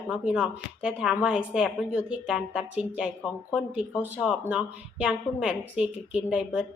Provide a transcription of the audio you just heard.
เนาะพี่น้อง แต่ถามว่าให้แซ่บมันอยู่ที่การตัดสินใจของคนที่เขาชอบเนาะ อย่างคุณแม่ลูกสี่ก็กินได้เบิด